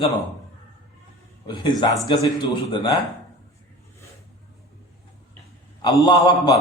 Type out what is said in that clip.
কেন? ওই জাজ গেছে একটু ওষুধে না? আল্লাহ আকবার।